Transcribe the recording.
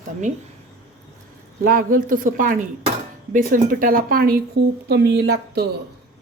आता मी लागल तसं पाणी, बेसन पिठाला पाणी खूप कमी लागतं.